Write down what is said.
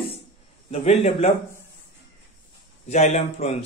The well developed xylem phloem.